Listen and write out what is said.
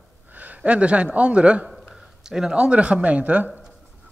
En er zijn anderen in een andere gemeente.